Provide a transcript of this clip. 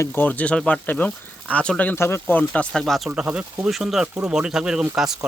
Gorgeous হবে পাটটা এবং আঁচলটা কিন্তু থাকবে কন্ট্রাস্ট থাকবে, আঁচলটা হবে খুবই সুন্দর আর পুরো বডি থাকবে এরকম কাজ করা।